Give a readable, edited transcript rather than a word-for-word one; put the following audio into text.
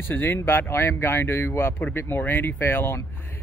Is in, but I am going to put a bit more antifoul on.